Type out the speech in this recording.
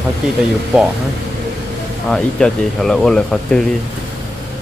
Họ chỉ là yêu bỏ ha. À, ít cho chị họ là ô là họ tư đi.